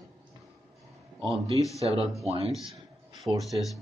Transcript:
On these several points, forces